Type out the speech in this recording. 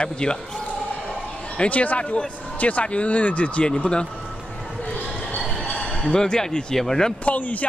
来不及了。人接杀球，接杀球认真接，你不能这样去接嘛，人砰一下。